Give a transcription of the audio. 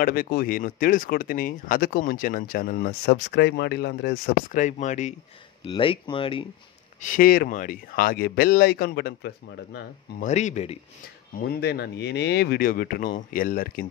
ಮಾಡಬೇಕು ಏನು ತಿಳಿಸ್ಕೊಡ್ತೀನಿ. ಅದಕ್ಕೂ ಮುಂಚೆ ನನ್ನ ಚಾನಲ್ನ ಸಬ್ಸ್ಕ್ರೈಬ್ ಮಾಡಿಲ್ಲ ಅಂದರೆ ಸಬ್ಸ್ಕ್ರೈಬ್ ಮಾಡಿ, ಲೈಕ್ ಮಾಡಿ, ಶೇರ್ ಮಾಡಿ, ಹಾಗೆ bell icon button press ಮಾಡೋದನ್ನ ಮರಿಬೇಡಿ. ಮುಂದೆ ನಾನು ಏನೇ ವಿಡಿಯೋ ಬಿಟ್ರು ಎಲ್ಲರಿಗಿಂತ.